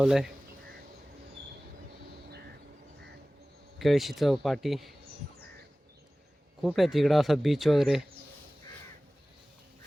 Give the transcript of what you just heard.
आहे. केळशी चौपाटी खूप आहे तिकडं, असं बीच वगैरे.